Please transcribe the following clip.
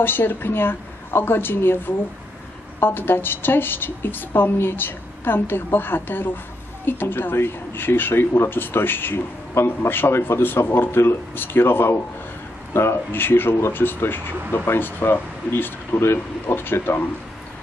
Sierpnia o godzinie W oddać cześć i wspomnieć tamtych bohaterów i tamte tej dzisiejszej uroczystości. Pan marszałek Władysław Ortyl skierował na dzisiejszą uroczystość do Państwa list, który odczytam.